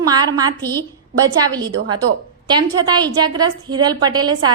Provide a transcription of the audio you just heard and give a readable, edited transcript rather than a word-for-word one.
મારમાંથી બચાવી લીધો હતો. તેમ છતાં ઈજાગ્રસ્ત હિરલ પટેલે.